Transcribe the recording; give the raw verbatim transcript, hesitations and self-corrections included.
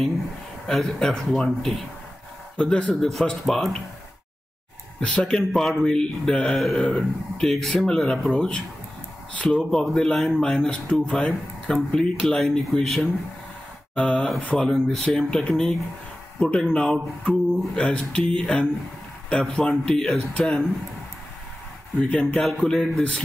As F one t. So this is the first part. The second part will uh, take similar approach. Slope of the line minus two five, complete line equation uh, following the same technique, putting now two as t and F one t as ten. We can calculate this.